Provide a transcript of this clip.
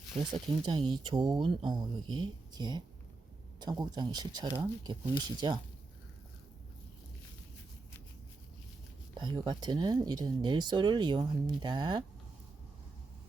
그래서 굉장히 좋은 여기 이렇게 청국장 실처럼 이렇게 보이시죠? 다육아트는 이런 넬소를 이용합니다.